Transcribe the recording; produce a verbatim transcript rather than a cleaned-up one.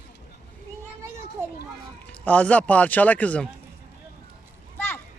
Senin yanına götüreyim onu. Azra parçala kızım. Bak.